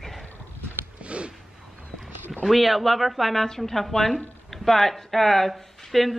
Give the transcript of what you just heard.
We love our fly mask from Tough One, but Finn's